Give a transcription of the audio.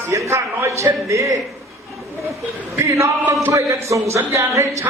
เสียงข้างน้อยเช่นนี้ พี่น้องต้องช่วยกันส่งสัญญาณให้ชัด